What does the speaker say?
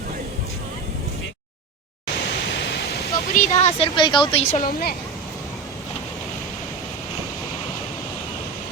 இப்போ புரியுதா செருப்பு எதுக்கு அவுத்து வைக்க சொன்னோம்னு?